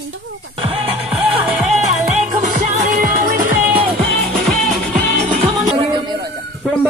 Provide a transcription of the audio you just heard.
Somba.